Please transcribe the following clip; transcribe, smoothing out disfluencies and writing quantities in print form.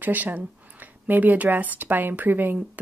Nutrition may be addressed by improving the